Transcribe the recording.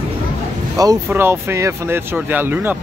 Overal vind je van dit soort, ja, Luna.